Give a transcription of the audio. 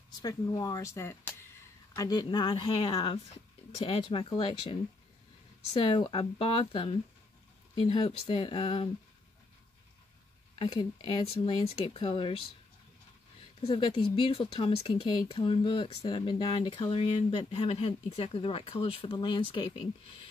Spectrum Noirs that I did not have to add to my collection. So I bought them in hopes that I could add some landscape colors, because I've got these beautiful Thomas Kinkade coloring books that I've been dying to color in, but haven't had exactly the right colors for the landscaping.